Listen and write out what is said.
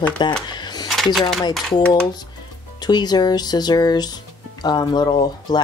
Like that. These are all my tools, tweezers, scissors, little